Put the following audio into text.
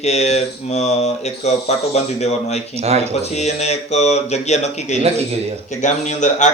કે એક પાટો બાંધી દેવાનો આખી, પછી એને એક જગ્યા નક્કી કરી નક્કી કરી કે ગામની અંદર આ.